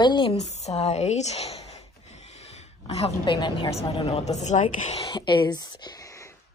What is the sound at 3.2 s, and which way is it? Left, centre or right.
Speech, left.